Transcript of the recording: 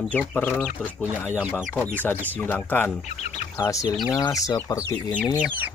Joper, terus punya ayam Bangkok, bisa disilangkan. Hasilnya seperti ini.